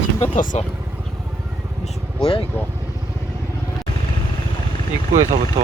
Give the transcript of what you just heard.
침 뱉었어. 이씨, 뭐야 이거? 입구에서부터.